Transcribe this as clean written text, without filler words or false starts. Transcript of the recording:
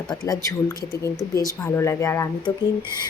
পাতলা ঝোল খেতে কিন্তু বেশ ভালো লাগে। আর আমি তো।